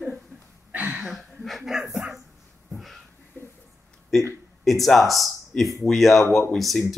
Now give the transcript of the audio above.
It's us if we are what we seem to